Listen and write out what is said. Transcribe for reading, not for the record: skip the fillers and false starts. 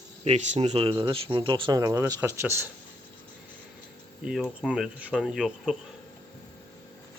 Bir eksimiz oluyor zaten. Şimdi 90 grama kadar çıkartacağız. İyi okunmuyordu. Şu an iyi okuduk.